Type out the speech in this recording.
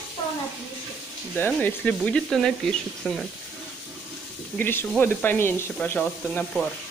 Что напишет? Да, но если будет, то напишет, сынок. Гриш, воду поменьше, пожалуйста, напор.